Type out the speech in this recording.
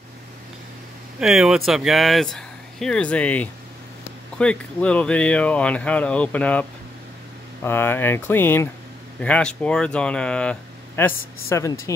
Hey, what's up guys? Here's a quick little video on how to open up and clean your hashboards on a S17.